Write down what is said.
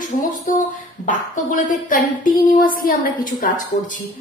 সমস্ত বাক্যগুলোতে কন্টিনিউয়াসলি আমরা কিছু কাজ করছি।